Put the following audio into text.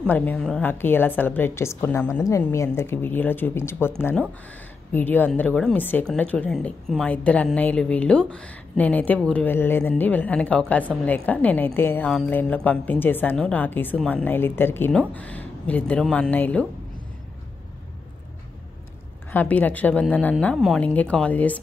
మరి మేము రాఖీ ఎలా సెలబ్రేట్ చేసుకున్నామన్నది నేను మీ అందరికీ వీడియోలో చూపించబోతున్నాను. వీడియో అందరూ కూడా మిస్ చేయకుండా చూడండి. మా ఇద్దరు అన్నయ్యలు వీళ్ళు. నేనైతే ఊరు వెళ్ళలేదండి, వెళ్ళడానికి అవకాశం లేక నేనైతే ఆన్లైన్లో పంపించేశాను రాఖీసు మా అన్నయ్యలు ఇద్దరికీను. వీళ్ళిద్దరూ మా అన్నయ్యలు. హ్యాపీ రక్షాబంధన్ అన్న. మార్నింగే కాల్ చేసి.